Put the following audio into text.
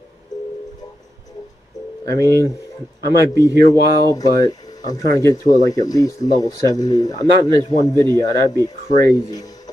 I mean, I might be here a while, but I'm trying to get to it like at least level 70. I'm not in this one video, that'd be crazy.